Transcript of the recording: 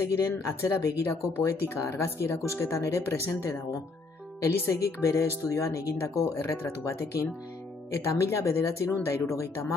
Elizegiren Atzera begirako poetika argazki erakusketan ere presente dago, Elizegik bere estudioan egindako erretratu batekin, eta 1975.